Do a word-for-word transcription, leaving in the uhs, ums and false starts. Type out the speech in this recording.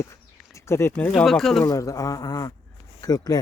Dikkat etmedik. Aa bak Dur bakalım. buralarda. Aa, aa. Kökler.